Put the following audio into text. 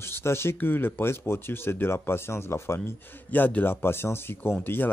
Sachez que les paris sportifs, c'est de la patience, la famille. Il y a de la patience qui compte. Il y a